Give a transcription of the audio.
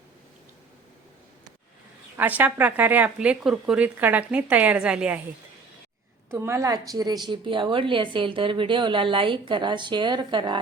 अशा प्रकारे आपले कुरकुरीत कडाकणी तयार झाले आहेत. तुम्हाला आजची रेसिपी आवडली असेल तर व्हिडिओला लाईक करा, शेअर करा.